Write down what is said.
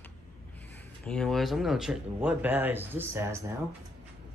Anyways, I'm gonna check what batteries this has now.